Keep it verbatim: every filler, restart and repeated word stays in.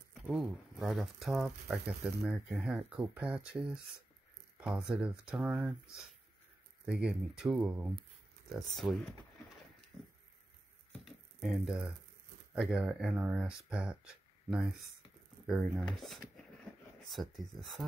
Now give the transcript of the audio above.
Ooh, right off top, I got the American Hat Co patches. Positive Times. They gave me two of them. That's sweet. And uh, I got an N R S patch. Nice. Very nice. Set these aside.